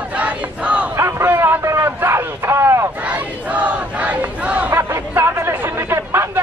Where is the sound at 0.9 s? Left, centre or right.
Right.